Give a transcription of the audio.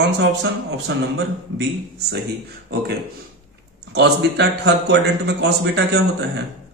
कौन सा option? Option number B सही। Okay, cos beta third quadrant में कॉस बीटा क्या होता है?